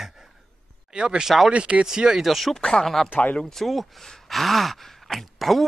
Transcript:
Eher beschaulich geht's hier in der Schubkarrenabteilung zu. Ha, ein Baum.